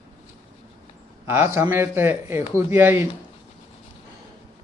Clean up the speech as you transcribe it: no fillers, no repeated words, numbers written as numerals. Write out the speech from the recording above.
ആ സമയത്ത് യെഹൂദ്യയിൽ.